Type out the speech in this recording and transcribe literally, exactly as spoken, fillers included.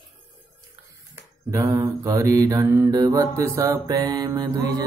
करी दंडवत सप्रेम द्विज।